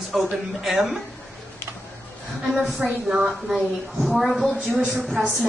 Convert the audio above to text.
Open M? I'm afraid not. My horrible Jewish repressed.